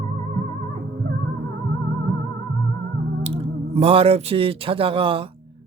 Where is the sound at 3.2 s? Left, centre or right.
Right.